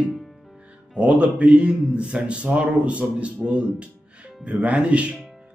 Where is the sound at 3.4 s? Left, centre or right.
Right.